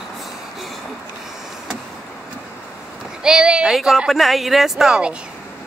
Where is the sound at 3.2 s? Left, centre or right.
Centre.